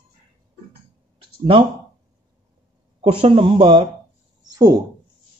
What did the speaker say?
Now question number 4.